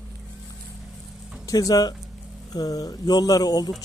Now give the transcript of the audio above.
Keza yolları oldukça